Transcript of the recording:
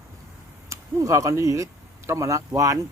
เข้ากันดีกับมะระหวาน